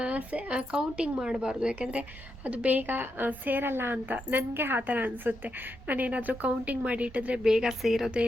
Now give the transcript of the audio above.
Counting ಮಾಡಬಾರ್ದು, ಯಾಕೆಂದರೆ ಅದು ಬೇಗ ಸೇರಲ್ಲ ಅಂತ ನನಗೆ ಆ ಥರ ಅನಿಸುತ್ತೆ. ನಾನೇನಾದರೂ ಕೌಂಟಿಂಗ್ ಮಾಡಿ ಇಟ್ಟಿದ್ರೆ ಬೇಗ ಸೇರೋದೇ.